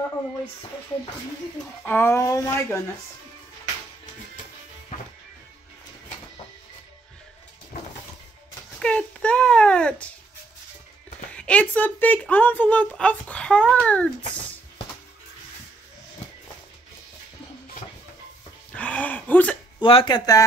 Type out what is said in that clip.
Oh my goodness. Look at that. It's a big envelope of cards. Who's it? Look at that.